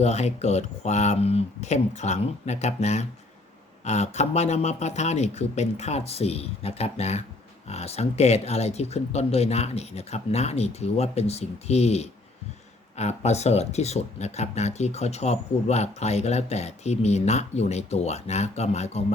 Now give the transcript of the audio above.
พื่อให้เกิดความเข้มขลังนะครับนะ คำว่านามพทานี่คือเป็นธาตุสี่นะครับนะ สังเกตอะไรที่ขึ้นต้นด้วยนะนี่นะครับนะนี่ถือว่าเป็นสิ่งที่ ประเสริฐที่สุดนะครับนะที่เขาชอบพูดว่าใครก็แล้วแต่ที่มีนะอยู่ในตัวนะก็หมายความ